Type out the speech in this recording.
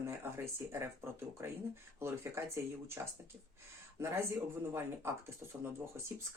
Агресії РФ проти України, глорифікація її учасників. Наразі обвинувальні акти стосовно двох осіб.